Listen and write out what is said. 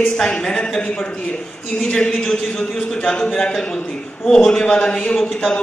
Time, मेहनत करनी पड़ती है। इमीडिएटली जो चीज होती है उसको जादू मिराकल बोलती है, वो होने वाला नहीं है, वो किताबों।